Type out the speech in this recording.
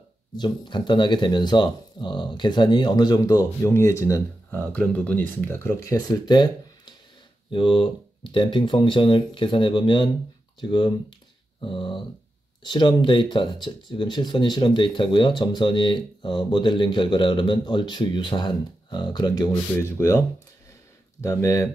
좀 간단하게 되면서 계산이 어느 정도 용이해지는 그런 부분이 있습니다. 그렇게 했을 때 요 damping function을 계산해 보면 지금 실험 데이터, 지금 실선이 실험 데이터고요. 점선이 모델링 결과라 그러면 얼추 유사한 그런 경우를 보여주고요. 그 다음에